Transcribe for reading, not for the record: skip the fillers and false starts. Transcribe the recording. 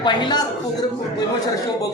पहिला promotion show.